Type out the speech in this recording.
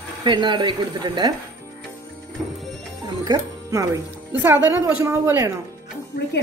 എണ്ണ തടവി കൊടുത്തിട്ടുണ്ട്. നമുക്ക് മാവ് ഒഴിക്കാം. ഇത് സാധാരണ ദോശമാവ് പോലെയാണോ?